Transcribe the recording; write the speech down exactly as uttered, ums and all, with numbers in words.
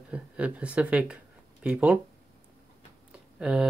Pacific people. Uh,